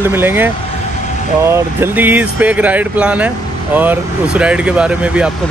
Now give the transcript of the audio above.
मिलेंगे और जल्दी ही इस पे एक राइड प्लान है और उस राइड के बारे में भी आपको।